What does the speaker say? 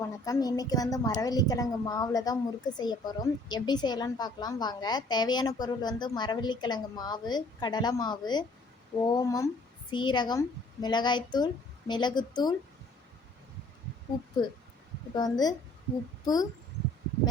வணக்கம். இன்றைக்கி வந்து மரவள்ளிக்கிழங்கு மாவில் தான் முறுக்கு செய்ய போகிறோம். எப்படி செய்யலான்னு பார்க்கலாம் வாங்க. தேவையான பொருள் வந்து மரவள்ளிக்கிழங்கு மாவு, கடலை மாவு, ஓமம், சீரகம், மிளகாய்த்தூள், மிளகுத்தூள், உப்பு. இப்போ வந்து உப்பு,